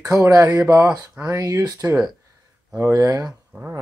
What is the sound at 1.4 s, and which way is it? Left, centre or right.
Speech, right.